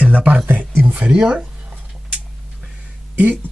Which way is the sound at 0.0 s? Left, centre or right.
Right.